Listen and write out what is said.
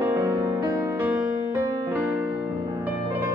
(no speech)